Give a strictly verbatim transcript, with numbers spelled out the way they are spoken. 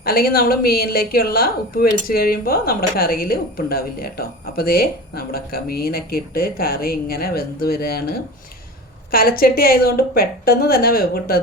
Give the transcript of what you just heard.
അല്ലെങ്കിൽ നമ്മൾ മീനിലേക്കുള്ള ഉപ്പ് വലിച്ചു കഴിയുമ്പോൾ നമ്മുടെ കറിയിൽ ഉപ്പുണ്ടാവില്ല കേട്ടോ. അപ്പോൾ ദേ നമ്മുടെ മീനൊക്കെ ഇട്ട് കറി ഇങ്ങനെ വെന്ത് വരികയാണ്. കലച്ചട്ടി ആയതുകൊണ്ട് പെട്ടെന്ന് തന്നെ വേവിട്ടത്.